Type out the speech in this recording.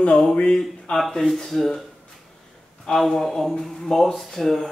Now we update our most.